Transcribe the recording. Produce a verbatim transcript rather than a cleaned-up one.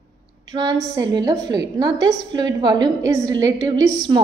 Transcellular fluid. Now this fluid volume is relatively small.